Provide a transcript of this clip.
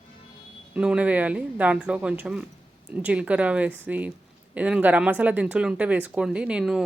నూనె వేయాలి. దాంట్లో కొంచెం జీలకర్ర వేసి, ఏదైనా గరం మసాలా దినుసులు ఉంటే వేసుకోండి. నేను.